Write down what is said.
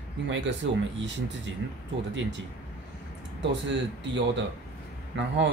另外一个是我们宜兴自己做的电极，都是 DO 的。然后。